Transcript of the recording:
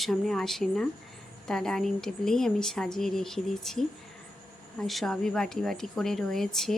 সামনে আসে না, তা ডাইনিং টেবিলেই আমি সাজিয়ে রেখে দিচ্ছি। আর সবই বাটি বাটি করে রয়েছে।